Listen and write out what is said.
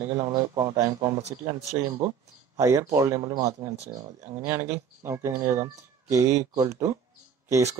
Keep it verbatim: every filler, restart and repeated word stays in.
നമ്മൾ time complexity consider ചെയ്യുമ്പോൾ higher polynomial മാത്രം കൺസിഡർ ചെയ്താൽ മതി. അങ്ങനെയാണെങ്കിൽ നമുക്ക് എങ്ങനെ എഴുതാം? K equal to K square.